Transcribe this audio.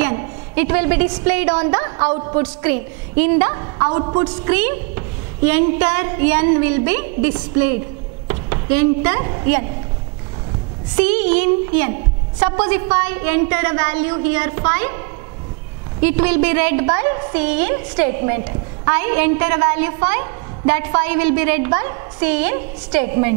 N. It will be displayed on the output screen. In the output screen, enter n will be displayed. Enter n. C in n. Suppose if I enter a value here 5, it will be read by cin statement. I enter a value 5, that 5 will be read by cin statement.